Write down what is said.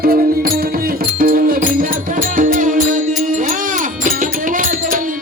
मुरली, तुला विलासला गवळणी. महादेवा.